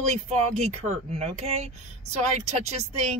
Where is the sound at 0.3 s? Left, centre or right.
Right.